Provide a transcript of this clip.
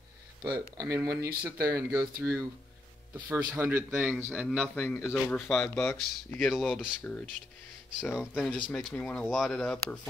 But I mean, when you sit there and go through the first 100 things and nothing is over $5, you get a little discouraged. So then it just makes me want to lot it up or